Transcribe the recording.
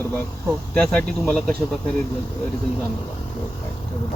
बाग, हो. त्यासाठी तुम्हाला कशा प्रकारे रिझल्ट जाणवला किंवा काय त्याबद्दल?